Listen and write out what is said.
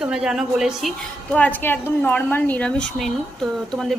তোমরা জানো বলেছি। তো আজকে একদম নর্মাল নিরামিষ মেনু। তো তোমাদের।